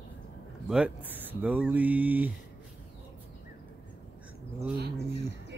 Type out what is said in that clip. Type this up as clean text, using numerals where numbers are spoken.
But slowly, slowly.